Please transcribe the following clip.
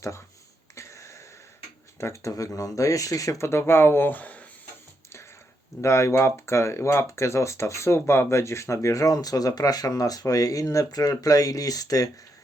Tak to wygląda. Jeśli się podobało, daj łapkę, zostaw suba, będziesz na bieżąco. Zapraszam na swoje inne playlisty.